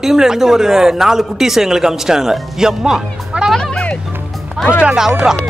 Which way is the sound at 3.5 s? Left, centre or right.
Centre.